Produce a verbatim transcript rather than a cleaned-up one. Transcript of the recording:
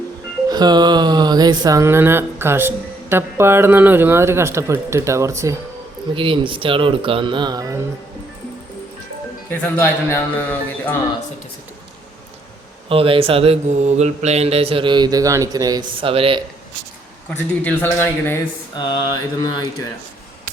ഓ guys, അങ്ങനെ കഷ്ടപ്പാടെന്ന് പറഞ്ഞാൽ ഒരുമാതിരി കഷ്ടപ്പെട്ടിട്ടാ. കുറച്ച് നമുക്കിത് ഇൻസ്റ്റാൾ കൊടുക്കാമെന്ന് ആവുന്ന ഗൈസ്. എന്തോ ആയിട്ടുണ്ട്, ഞാൻ ഒന്ന് നോക്കിയിട്ട്. ആ, set set. ഓ guys, അത് ഗൂഗിൾ പ്ലേന്റെ ചെറിയ ഇത് കാണിക്കുന്നത് ഗൈസ്. അവരെ കുറച്ച് ഡീറ്റെയിൽസ് എല്ലാം കാണിക്കണേ ഗൈസ്. ഇതൊന്ന് ആയിട്ട് വരാം.